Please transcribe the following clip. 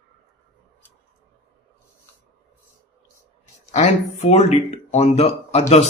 And fold it on the other